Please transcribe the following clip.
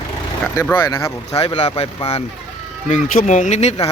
เรียบร้อยนะครับ ผมใช้เวลาไปประมาณ 1 ชั่วโมงนิดๆนะครับ